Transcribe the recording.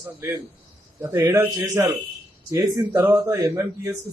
లేదు. గత ఏడాది చేశారు. చేసిన తర్వాత ఎంఎంటీఎస్.